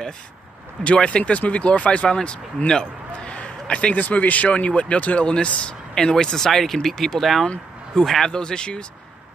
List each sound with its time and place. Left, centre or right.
0.8 s speech: left
4.0 s speech: left; by 8.3 s centre
8.3 s speech: centre